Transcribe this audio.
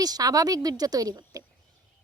স্বাভাবিক বীর্য তৈরি করতে।